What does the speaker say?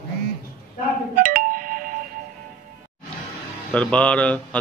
دربار.